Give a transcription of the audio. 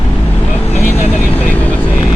Mahina lang yung brake ko kasi.